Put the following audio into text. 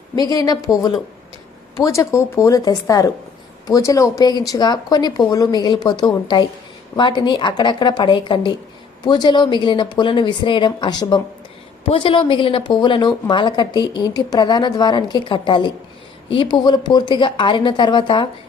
మిగిలిన పువ్వులు. పూజకు పువ్వులు తెస్తారు. పూజలో ఉపయోగించగా కొన్ని పువ్వులు మిగిలిపోతూ ఉంటాయి. వాటిని అక్కడక్కడ పడేయకండి. పూజలో మిగిలిన పూలను విసిరేయడం అశుభం. పూజలో మిగిలిన పువ్వులను మాల కట్టి ఇంటి ప్రధాన ద్వారానికి కట్టాలి. ఈ పువ్వులు పూర్తిగా ఆరిన తర్వాత